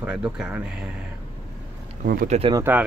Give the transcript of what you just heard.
Freddo cane. Come potete notare.